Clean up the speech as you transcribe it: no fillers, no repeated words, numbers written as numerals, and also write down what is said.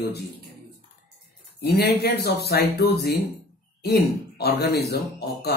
Inheritance of cytogene in organism occur.